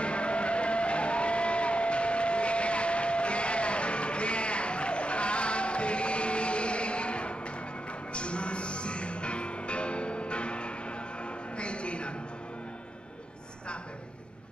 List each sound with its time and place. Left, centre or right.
0.0 s music: left